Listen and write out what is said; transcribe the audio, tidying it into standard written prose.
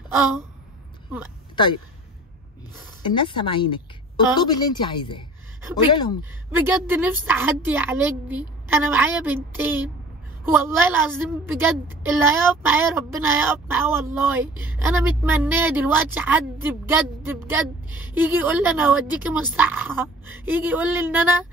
آه. طيب الناس سامعينك، اطلبي اللي انت عايزاه، قولي لهم. بجد نفسي حد يعالجني، أنا معايا بنتين والله العظيم، بجد اللي هيقف معايا ربنا هيقف معاه والله. أنا متمنيه دلوقتي حد بجد بجد يجي يقول لي أنا هوديكي مصحه، يجي يقول لي ان أنا.